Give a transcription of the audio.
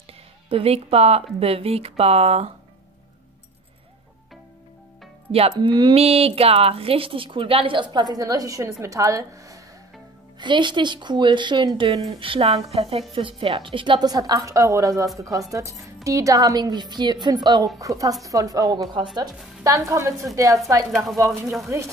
Bewegbar, bewegbar. Ja, mega. Richtig cool. Gar nicht aus Plastik, sondern richtig schönes Metall. Richtig cool, schön dünn, schlank, perfekt fürs Pferd. Ich glaube, das hat 8 Euro oder sowas gekostet. Die da haben irgendwie 4, 5 Euro, fast 5 Euro gekostet. Dann kommen wir zu der zweiten Sache, worauf ich mich auch richtig